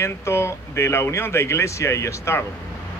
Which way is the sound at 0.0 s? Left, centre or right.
Left.